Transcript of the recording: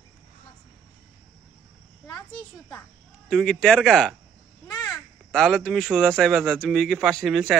লাচি সুতা। তুমি কি টেরগা? না। তাহলে তুমি সোজা চাইবা, তুমি কি পাশে মিল?